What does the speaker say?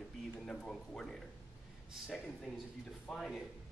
To be the number one coordinator. Second thing is if you define it,